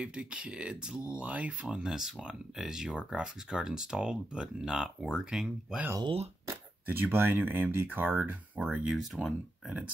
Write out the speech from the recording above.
Saved a kid's life on this one. Is your graphics card installed but not working? Well, did you buy a new AMD card or a used one and it's